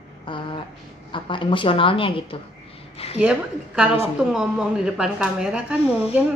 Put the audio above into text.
Apa emosionalnya gitu? Ya, kalau waktu ngomong di depan kamera kan mungkin.